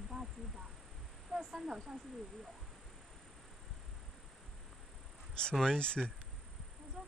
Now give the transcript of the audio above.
大只吧？那山脚下是不是也有啊？什么意思？我说。